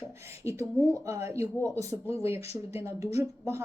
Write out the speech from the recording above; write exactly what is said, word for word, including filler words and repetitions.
І тому його, особливо якщо людина дуже багато.